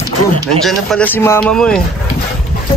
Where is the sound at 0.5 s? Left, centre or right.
Centre.